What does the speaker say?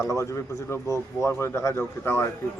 বাঙ্গাবাজুবির president বওয়ার পরে দেখা যাউক কিতা হয় কি।